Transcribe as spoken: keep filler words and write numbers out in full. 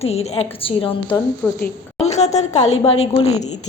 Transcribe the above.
এক চিরন্তন প্রতীক। কলকাতার কালীবাড়িগুলির।